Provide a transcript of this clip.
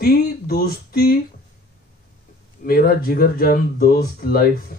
ती दोस्ती, मेरा जिगर जान दोस्त लाईफ.